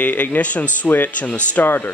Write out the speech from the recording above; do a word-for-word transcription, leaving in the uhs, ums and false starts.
Ignition switch and the starter.